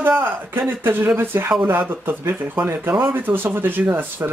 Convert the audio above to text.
هذا كانت تجربتي حول هذا التطبيق إخواني الكرام، سوف تجدون أسفل.